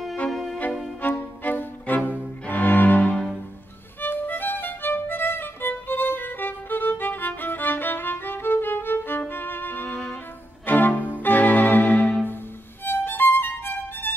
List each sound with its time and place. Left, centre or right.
0.3 s music: centre
1.0 s music: left
2.0 s cello: left
4.0 s violin: left
9.3 s music: left
12.8 s violin: left